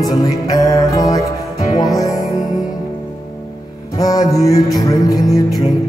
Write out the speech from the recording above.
In the air like wine. And you drink and you drink.